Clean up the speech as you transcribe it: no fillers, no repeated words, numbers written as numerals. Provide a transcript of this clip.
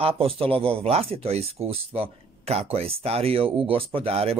Apostolovo vlastito iskustvo, kako je stario u Gospodarevoj